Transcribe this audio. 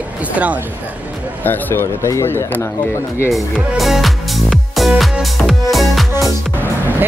इस तरह हो जाता है, ऐसे हो जाता है। ये देखें ना, ये।